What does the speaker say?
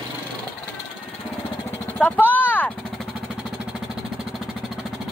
Сафар!